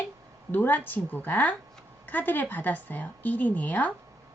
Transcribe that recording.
노란 친구가 카드를 받았어요. 1이네요.